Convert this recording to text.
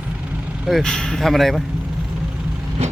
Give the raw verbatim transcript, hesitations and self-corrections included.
เออมันทำอะไรปะ